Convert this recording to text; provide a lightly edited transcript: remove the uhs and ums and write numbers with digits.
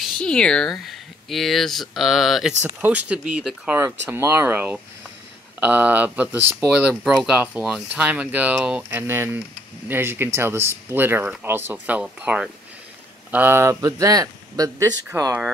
Here is, it's supposed to be the car of tomorrow, but the spoiler broke off a long time ago, and then, as you can tell, the splitter also fell apart. But this car